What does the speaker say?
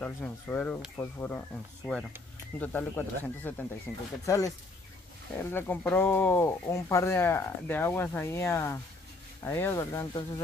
Calcio en suero, fósforo en suero. Un total de 475 quetzales. Él le compró un par de aguas ahí a ellos, ¿verdad? Entonces.